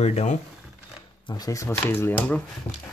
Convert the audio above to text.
Gordão. Não sei se vocês lembram.